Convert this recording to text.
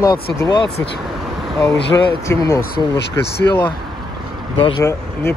15:20, а уже темно, солнышко село, даже не